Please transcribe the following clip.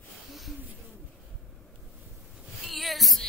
Yes.